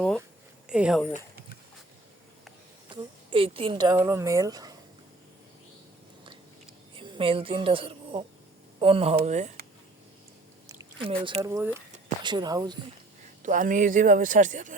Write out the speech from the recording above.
এই হাউসে। তো এই তিনটা হলো মেল, মেল তিনটা ছাড়বো অন্য হাউসে, মেল ছাড়বো পাশের হাউসে। তো আমি যেভাবে ছাড়ছি আপনারা।